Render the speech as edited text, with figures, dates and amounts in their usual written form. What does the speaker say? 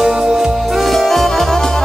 (no speech)